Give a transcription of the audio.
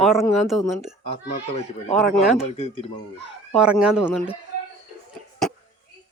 ഉറങ്ങാൻ തോന്നുന്നുണ്ട്. ആത്മാർത്ഥമായിട്ട് പറയും. ഉറങ്ങാൻ. എനിക്ക് തീരുമാനം. ഉറങ്ങാൻ തോന്നുന്നുണ്ട്.